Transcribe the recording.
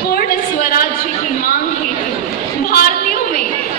पूर्ण स्वराज्य की मांग हेतु भारतीयों में।